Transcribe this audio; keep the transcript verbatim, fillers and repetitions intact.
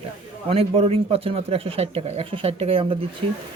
অনেক বড় রিং পাচ্ছেন মাত্র একশো ষাট টাকায়। একশো ষাট টাকায় আমরা দিচ্ছি।